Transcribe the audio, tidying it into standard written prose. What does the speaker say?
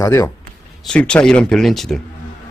다 돼요. 수입차 이런 별렌치들.